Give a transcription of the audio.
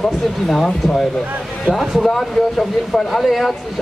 Was sind die Nachteile? Dazu laden wir euch auf jeden Fall alle herzlich